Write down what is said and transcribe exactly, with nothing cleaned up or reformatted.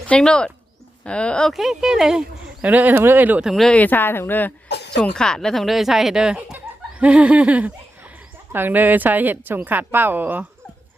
ยังโดดเออโอเคโอเคเลยทางเด้อทางเด้อไอ้หลุดทางเด้อไอ้ชายทางเด้อส่งขาดแล้วทางเด้อไอ้ชายเฮ็ดเด้อ ทางเด้อไอ้ชายเฮ็ดส่งขาดเป้า